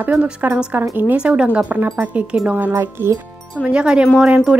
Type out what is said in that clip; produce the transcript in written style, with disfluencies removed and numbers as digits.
Tapi untuk sekarang-sekarang ini saya udah nggak pernah pakai gendongan lagi. Semenjak adik Moren tuh.